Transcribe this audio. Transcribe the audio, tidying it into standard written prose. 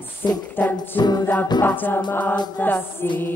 Sink them to the bottom of the sea.